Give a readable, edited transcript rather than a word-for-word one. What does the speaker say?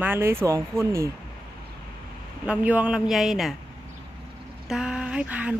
มาเลยสองคนนี่ ลำยองลำไยน่ะ ตาย พา